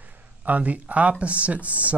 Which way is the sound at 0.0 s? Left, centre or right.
Right.